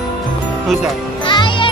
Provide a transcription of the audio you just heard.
Who's that?